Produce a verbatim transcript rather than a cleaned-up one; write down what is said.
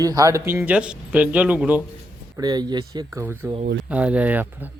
હાડ પિંજર પેજો લુગડો. આપણે આવી ગયા છીએ ઘઉં જોવા. આ રહ્યા આપણા.